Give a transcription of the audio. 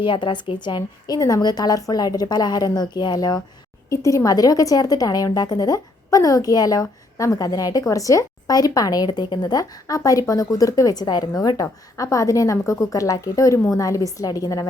Yathra's kitchen. ഇന്ന് നമുക്ക് കളർഫുള്ളായിട്ടൊരു പലഹാരം നോക്കിയാലോ. ഇത്തിരി മധുരമൊക്കെ ചേർത്തിട്ടാണേ ഉണ്ടാക്കുന്നത്. അപ്പം നോക്കിയാലോ. നമുക്കതിനായിട്ട് കുറച്ച് പരിപ്പാണ് എടുത്തേക്കുന്നത്. ആ പരിപ്പൊന്ന് കുതിർത്ത് വെച്ചതായിരുന്നു കേട്ടോ. അപ്പോൾ അതിനെ നമുക്ക് കുക്കറിലാക്കിയിട്ട് ഒരു 3-4 വിസിലടിക്കുന്നിടം.